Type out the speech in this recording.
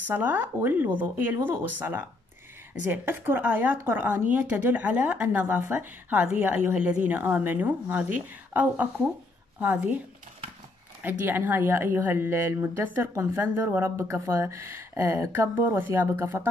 الصلاة والوضوء، هي الوضوء والصلاة. زين، اذكر آيات قرآنية تدل على النظافة. هذه يا أيها الذين آمنوا، هذه، أو أكو هذه عندي يعني هاي يا أيها المدثر قم فانذر وربك فكبر وثيابك فطهر.